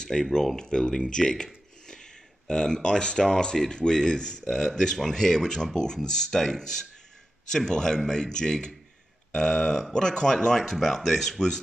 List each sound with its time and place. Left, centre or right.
0.0 s speech: centre